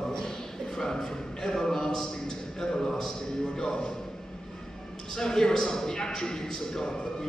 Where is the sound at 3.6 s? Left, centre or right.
Left.